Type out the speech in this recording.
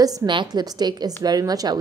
This MAC lipstick is very much, I would